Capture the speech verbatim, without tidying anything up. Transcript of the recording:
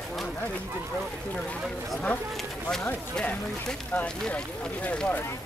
So you can throw it the cleaner. Uh-huh. Oh, nice. Yeah. Uh, here, I'll give, I'll give you a card.